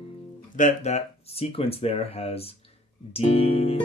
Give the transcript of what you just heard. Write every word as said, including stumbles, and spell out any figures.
That, that sequence there has D,